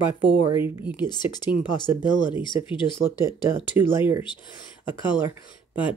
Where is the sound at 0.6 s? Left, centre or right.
Centre.